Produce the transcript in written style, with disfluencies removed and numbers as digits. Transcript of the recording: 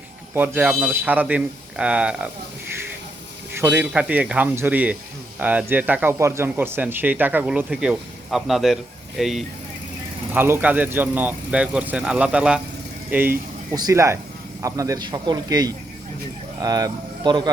পর্যায়ে আপনারা সারাদিন শরীর খাটিয়ে ঘাম ঝরিয়ে যে টাকা উপার্জন করছেন, সেই টাকাগুলো থেকেও আপনাদের এই ভালো কাজের জন্য ব্যয় করছেন। আল্লাহ তাআলা এই উসিলায় আপনাদের সকলকেই পরকাল।